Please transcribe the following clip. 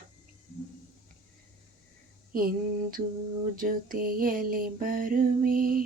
ಎಂದು ಜೊತೆಯಲಿ ಬರುವೆ.